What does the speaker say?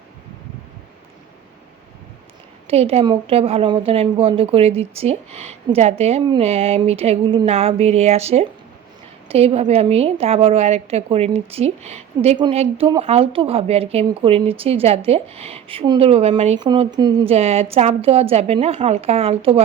তো এটা মুখটা ভালো মতন আমি বন্ধ করে দিচ্ছি যাতে মিঠাইগুলো না বেরিয়ে আসে। তো এইভাবে আমি আবারও আরেকটা করে নিচ্ছি। দেখুন একদম আলতোভাবে আর কি আমি করে নিচ্ছি যাতে সুন্দরভাবে, মানে কোনো চাপ দেওয়া যাবে না, হালকা আলতো।